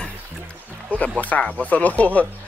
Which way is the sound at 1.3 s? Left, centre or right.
Centre.